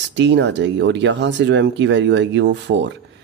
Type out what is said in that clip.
16 आ जाएगी और यहाँ से जो m की वैल्यू आएगी वो 4।